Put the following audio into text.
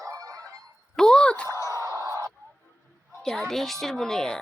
Bot. Ya değiştir bunu ya.